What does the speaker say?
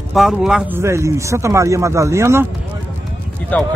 Para o Lar dos Velhinhos, Santa Maria Madalena.